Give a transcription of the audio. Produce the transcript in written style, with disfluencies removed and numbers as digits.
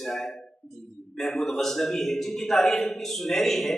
आए, महमूद गजनवी है, जिनकी तारीख इतनी सुनहरी है।